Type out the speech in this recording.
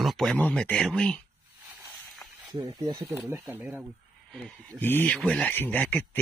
No nos podemos meter, güey. Sí, es que ya se quebró la escalera, güey. Hijo de la chingada, que te...